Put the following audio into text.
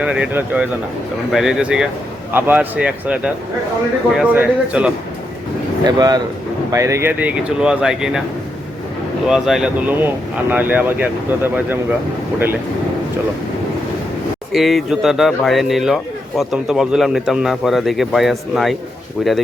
Rate হলো choice না, তখন বাইরে যেতেছি গা, আবার সেই অ্যাক্সেলেটার, ঠিক আছে। চলো এবার বাইরে গিয়ে দিয়ে কিছু লোয়া যায় কি না, লোয়া যাইলে তো লমু, আর নাহলে আবার গিয়ে ঘুরতে পারি যাবো গা হোটেলে। চলো এই জুতাটা ভাইয়ে নিল। প্রথম তো ভাবছিলাম নিতাম না, পরে দেখে বাইয়াস নাই, ঘুরে।